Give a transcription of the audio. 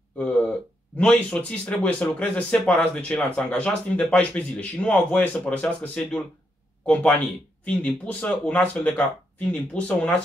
Noii soțiți trebuie să lucreze separați de ceilalți angajați timp de 14 zile și nu au voie să părăsească sediul companiei, fiind impusă un astfel